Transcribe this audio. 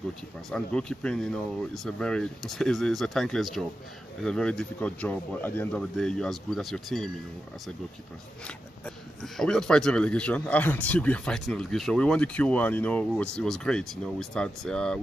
Goalkeepers. And goalkeeping, you know, it's a thankless job. It's a very difficult job, but at the end of the day, you're as good as your team, you know, as a goalkeeper. Are we not fighting relegation? I don't think we are fighting relegation. We won the Q1, you know, it was great. You know, we start.